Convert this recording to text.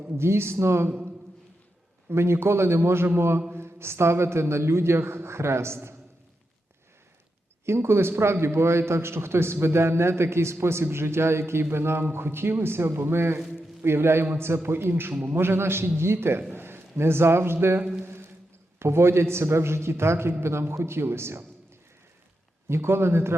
Дійсно, ми ніколи не можемо ставити на людях хрест. Інколи справді буває так, що хтось веде не такий спосіб життя, який би нам хотілося, бо ми уявляємо це по-іншому. Може, наші діти не завжди поводять себе в житті так, як би нам хотілося. Ніколи не треба.